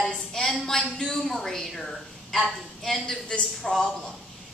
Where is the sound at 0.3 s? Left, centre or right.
Centre.